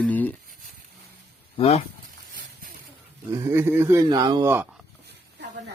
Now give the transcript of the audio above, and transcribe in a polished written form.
นี้ ฮะ ขึ้นน้ำวะ